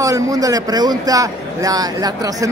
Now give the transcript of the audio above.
Todo el mundo le pregunta la trascendencia.